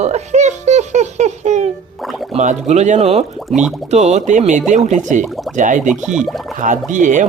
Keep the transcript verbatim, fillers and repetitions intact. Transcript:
মাছগুলো যেন নৃত্যতে মেতে উঠেছে। যাই দেখি, হাত দিয়ে।